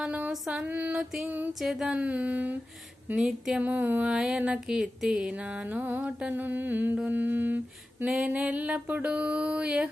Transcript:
సన్నుతించెదన్. నిత్యము ఆయన కీర్తి నా నోట నుండున్. నేనెల్లప్పుడూ.